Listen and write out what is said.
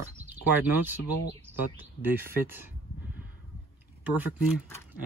Quite noticeable, but they fit perfectly.